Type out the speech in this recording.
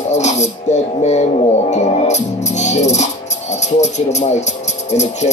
Ugly a dead man walking. Shit, I torture the mic in the chamber.